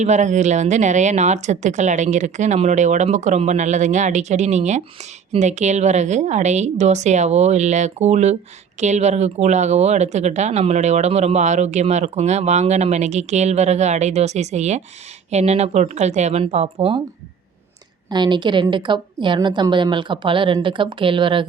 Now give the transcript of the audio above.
கேழ்வரகுல வந்து நிறைய நார்ச்சத்துக்கள் அடங்கியிருக்கு. நம்மளுடைய உடம்புக்கு ரொம்ப நல்லதுங்க. அடிக்கடி நீங்கள் இந்த கேழ்வரகு அடை தோசையாகவோ இல்லை கூழ் கேழ்வரகு கூழாகவோ எடுத்துக்கிட்டால் நம்மளுடைய உடம்பு ரொம்ப ஆரோக்கியமாக இருக்குங்க. வாங்க நம்ம இன்றைக்கி கேழ்வரகு அடை தோசை செய்ய என்னென்ன பொருட்கள் தேவைன்னு பார்ப்போம். நான் இன்றைக்கி 2 கப் 250 ml கப்பால் 2 கப் கேழ்வரகு.